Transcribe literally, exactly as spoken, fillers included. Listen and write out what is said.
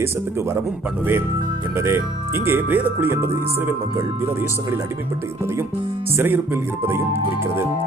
தேசத்துக்கு வரவும் பண்ணுவேன் என்பதே. இங்கே பிரேத குழி என்பது இஸ்ரவேல் மக்கள் பிற தேசங்களில் அடிமைப்பட்டு இருப்பதையும் சிறையிருப்பில் இருப்பதையும் குறிக்கிறது.